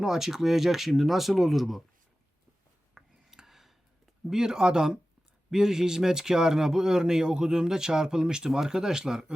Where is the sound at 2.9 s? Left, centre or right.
Centre.